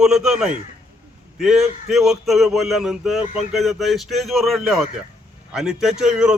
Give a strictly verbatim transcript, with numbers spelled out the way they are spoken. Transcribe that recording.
बोलत नाही. ते ते वक्तव्य बोलल्यानंतर पंकजाताई स्टेजवर रडल्या होत्या आणि त्याच्या विरोधात.